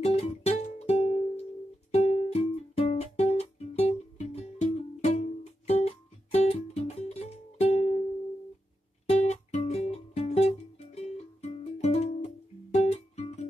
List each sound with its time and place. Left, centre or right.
0.0 s music: left
9.2 s music: left